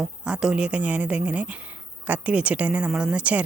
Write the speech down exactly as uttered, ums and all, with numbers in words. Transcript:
ആ തൊലിയൊക്കെ ഞാനിതെങ്ങനെ കത്തി വെച്ചിട്ട് തന്നെ നമ്മളൊന്ന് ചിര.